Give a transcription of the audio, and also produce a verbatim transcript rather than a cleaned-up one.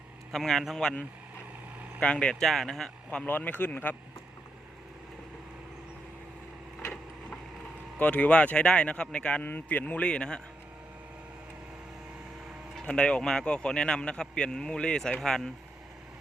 ทำงานทั้งวัน กลางแดดจ้านะฮะความร้อนไม่ขึ้นครับ ก็ถือว่าใช้ได้นะครับในการเปลี่ยนมูเล่นะฮะ ท่านใดออกมาก็ขอแนะนำนะครับ เปลี่ยนมูเล่สายพาน